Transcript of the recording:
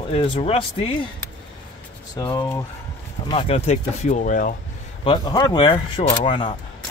Is rusty, so I'm not going to take the fuel rail, but the hardware, sure, why not?